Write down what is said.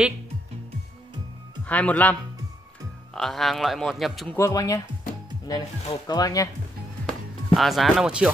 X 215, hàng loại 1 nhập Trung Quốc các bác nhé. Đây này, hộp các bác nhé. Giá là 1 triệu.